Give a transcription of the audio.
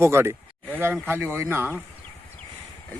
উপকারী। এই দেখেন খালি ওই না, এই।